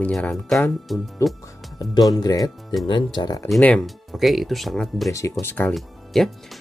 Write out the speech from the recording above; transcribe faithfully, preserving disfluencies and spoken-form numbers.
Menyarankan untuk downgrade dengan cara rename. Oke, itu sangat beresiko sekali ya.